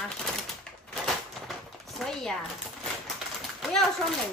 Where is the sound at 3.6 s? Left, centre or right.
Centre.